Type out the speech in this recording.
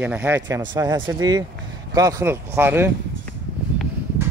Yenə həyətyanı sahəsidir. Qalxırıq yuxarı.